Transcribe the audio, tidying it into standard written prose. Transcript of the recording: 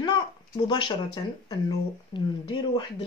هنا مباشرة انه نديروا واحد.